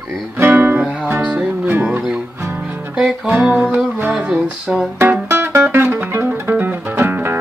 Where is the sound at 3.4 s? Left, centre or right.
Centre.